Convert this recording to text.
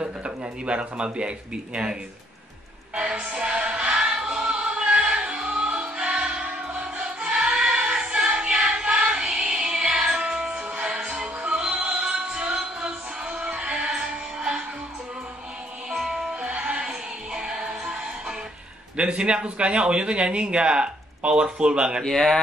Tetap nyanyi bareng sama BXB-nya gitu. Dan di sini aku sukanya Onew tuh nyanyi nggak powerful banget.